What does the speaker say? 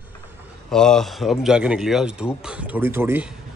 हाँ, अब जाके निकली आज धूप थोड़ी थोड़ी।